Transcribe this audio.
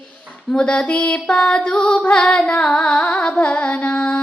ಮುದದಿ ಪದುಭನಾಭನ.